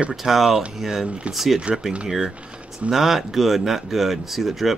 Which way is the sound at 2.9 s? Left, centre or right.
Centre.